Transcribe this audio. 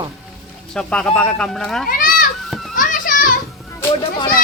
সব পাকা পাকা কামরাঙা।